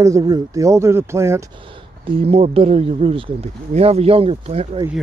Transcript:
The root. The older the plant, the more bitter your root is going to be. We have a younger plant right here.